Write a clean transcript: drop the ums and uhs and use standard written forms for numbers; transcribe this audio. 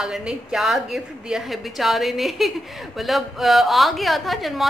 सागर ने क्या गिफ्ट दिया है बेचारे ने। मतलब आ गया था।